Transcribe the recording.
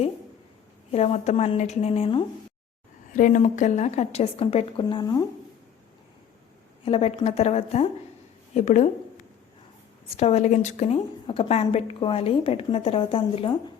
ఇలా మొత్తం అన్నిటిని నేను రెండు ముక్కల్లా కట్ చేసుకుని పెట్టుకున్నాను. ఇలా పెట్టుకున్న తర్వాత ఇప్పుడు స్టవ్ వెలిగించుకుని ఒక ప్యాన్ పెట్టుకోవాలి. పెట్టుకున్న తర్వాత అందులో